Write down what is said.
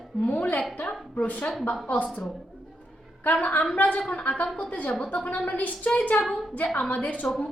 মূল একটা পোশাক বা অস্ত্র। কারণ আমরা যখন আকাম করতে যাব তখন আমরা নিশ্চয়ই যাব যে আমাদের চোখ মুখ।